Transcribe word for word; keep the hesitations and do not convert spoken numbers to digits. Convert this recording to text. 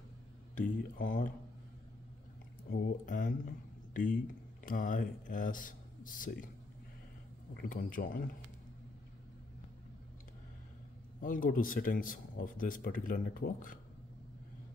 T R O N D I S C. I'll click on join. I'll go to settings of this particular network.